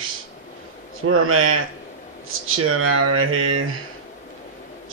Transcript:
That's where I'm at. It's chilling out right here.